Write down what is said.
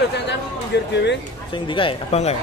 Pinggir dhewe. Sing ndi kae? Abang kae.